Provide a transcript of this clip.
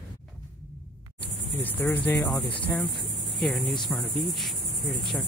It is Thursday, August 10th, here in New Smyrna Beach, here to check